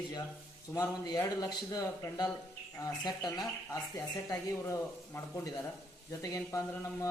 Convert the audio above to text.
ಸುಮಾರು ಒಂದು 2 ಲಕ್ಷದ ಪೆಂಡಾಲ್ ಸೆಟ್ಟನ್ನು ಆಸ್ತಿ ಅಸೆಟ್ ಆಗಿ ಇವರು ಮಾಡ್ಕೊಂಡಿದ್ದಾರೆ. ಜೊತೆಗೆ ಏನಪ್ಪಾ ಅಂದ್ರೆ ನಮ್ಮ.